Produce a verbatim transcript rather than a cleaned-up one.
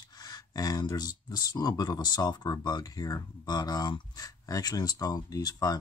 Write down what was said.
And there's this little bit of a software bug here, but um, I actually installed these five.